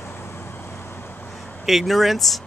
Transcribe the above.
Ignorance.